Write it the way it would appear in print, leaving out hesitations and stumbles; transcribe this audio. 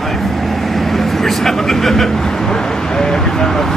Life. Every time.